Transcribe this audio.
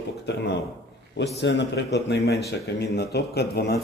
Тарнава. Ось це, наприклад, найменша камінна топка 12.